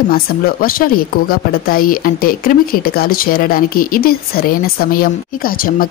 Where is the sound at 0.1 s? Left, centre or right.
Left.